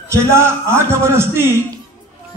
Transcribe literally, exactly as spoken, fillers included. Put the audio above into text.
છેલ્લા આઠ વર્ષથી.